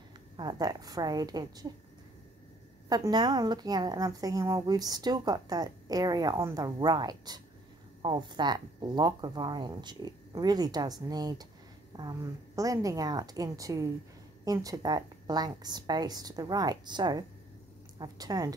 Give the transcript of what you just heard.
that frayed edge. But now I'm looking at it and I'm thinking, well, we've still got that area on the right of that block of orange. It really does need blending out into that blank space to the right. So I've turned.